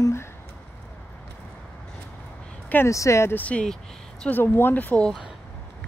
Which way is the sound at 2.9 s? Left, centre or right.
Left.